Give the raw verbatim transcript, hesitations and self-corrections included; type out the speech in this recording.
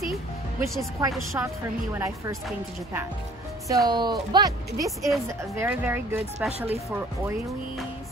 Which is quite a shock for me when I first came to Japan. So, but this is very, very good, especially for oily.